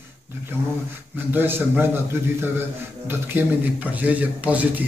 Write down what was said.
Diplomave, mendoj se mbrenda 2 ditëve do të kemi një përgjigje pozitive.